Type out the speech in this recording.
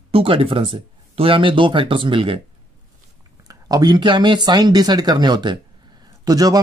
2 का डिफरेंस है। तो ये हमें दो फैक्टर्स मिल गए। अब इनके हमें साइन डिसाइड करने होते हैं। तो जब हम